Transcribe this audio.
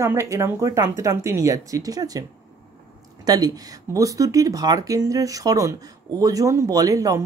আমরা এরম করে টানতে টানতে নিয়ে যাচ্ছি, ঠিক আছে? তাহলে বস্তুটির ভারকেন্দ্রের সরণ ওজন বলের লম্ব।